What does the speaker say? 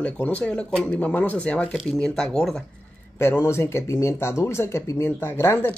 Le conoce, mi mamá nos enseñaba que pimienta gorda, pero unos dicen que pimienta dulce, que pimienta grande.